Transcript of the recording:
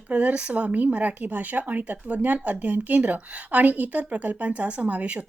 चक्रधर स्वामी मराठी भाषा आणि तत्वज्ञान अध्ययन केंद्र आणि इतर प्रकल्पांचा समावेश होता.